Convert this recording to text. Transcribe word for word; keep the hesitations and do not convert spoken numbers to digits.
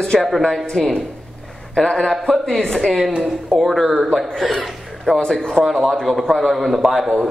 Chapter nineteen. And I, and I put these in order, like, I want to say chronological, but chronological in the Bible.